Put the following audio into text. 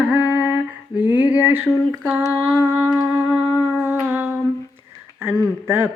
ವೀರ್ಯಶುಲ್ಕಾ. ಅಂತಃ.